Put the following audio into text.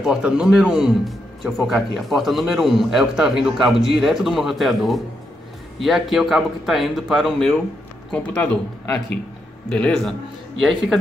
Porta número 1, deixa eu focar aqui. A porta número 1 é o que está vindo o cabo direto do meu roteador. E aqui é o cabo que está indo para o meu computador, aqui, beleza? E aí fica